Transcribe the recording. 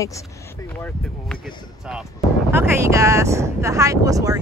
Be worth it when we get to the top. Okay, you guys, the hike was worth